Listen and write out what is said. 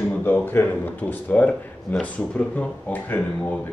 Da okrenemo tu stvar na suprotno, okrenemo ovde.